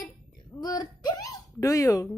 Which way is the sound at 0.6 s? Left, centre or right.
Left.